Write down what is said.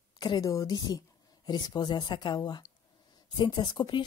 Credo di sì, rispose Asakawa, senza scoprirsi.